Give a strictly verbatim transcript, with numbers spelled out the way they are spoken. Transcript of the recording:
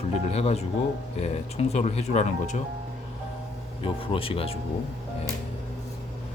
분리를 해가지고 예, 청소를 해주라는 거죠. 요 브러쉬 가지고. 예.